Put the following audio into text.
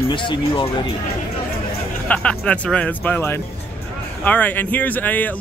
Missing you already. That's right, that's my line. All right, and here's a